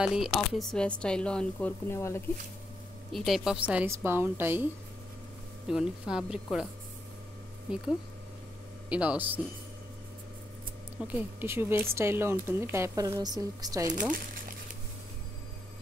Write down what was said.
Office wear స్టైల్లో అని కోరుకునే వాళ్ళకి ఈ టైప్ ఆఫ్ శారీస్ బాగుంటాయి. ఇదిగోండి, ఫ్యాబ్రిక్ కూడా మీకు ఇలా వస్తుంది. Okay, tissue base స్టైల్లో ఉంటుంది, పేపర్ సిల్క్ స్టైల్లో.